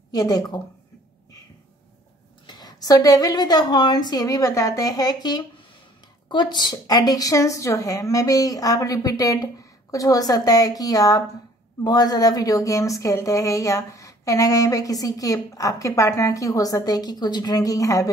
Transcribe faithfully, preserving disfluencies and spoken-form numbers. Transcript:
ये देखो। So devil with the horns ये भी बताते हैं कि कुछ एडिक्शंस जो है, मे बी आप रिपीटेड कुछ हो सकता है कि आप बहुत ज़्यादा वीडियो गेम्स खेलते हैं या कहीं ना कहीं पे किसी के आपके पार्टनर की हो सकता है कि कुछ ड्रिंकिंग हैबिट।